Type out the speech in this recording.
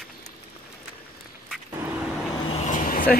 So